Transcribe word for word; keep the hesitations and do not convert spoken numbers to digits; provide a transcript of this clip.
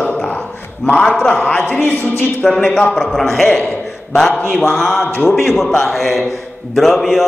सकता। मात्र हाजिरी सूचित करने का प्रकरण है, बाकी वहां जो भी होता है द्रव्य।